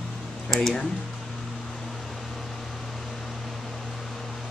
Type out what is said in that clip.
Try it again.